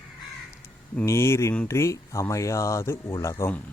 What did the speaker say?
நீரின்றி அமையாது உலகம்.